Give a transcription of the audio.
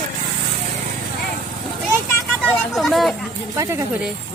তোমরা কয় টাকা করে?